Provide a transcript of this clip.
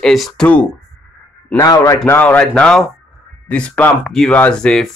S2. Now, right now, this pump give us a